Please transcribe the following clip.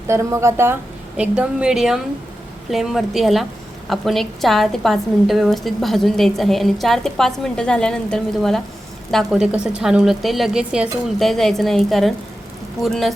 तर मग आता एकदम मीडियम फ्लेमवरती ह्याला आपण एक 4 ते 5 मिनटं व्यवस्थित भाजून द्यायचं आहे. आणि 4 ते 5 मिनटं झाल्यानंतर मी तुम्हाला दाखवते कसं छान उलटते. लगेच हे असं उलटाय जायचं नाही, कारण पूर्ण.